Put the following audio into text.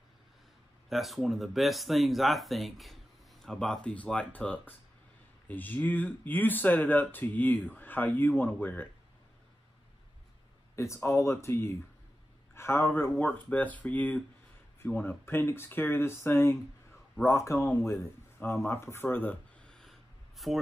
That's one of the best things I think about these LightTucks is you set it up to you how you want to wear it. It's all up to you. However it works best for you. If you want to appendix carry this thing, rock on with it. I prefer the 4.